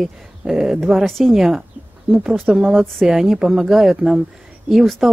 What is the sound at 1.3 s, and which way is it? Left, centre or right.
Speech, centre.